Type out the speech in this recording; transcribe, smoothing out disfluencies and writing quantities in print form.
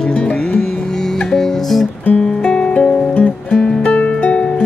Luiz.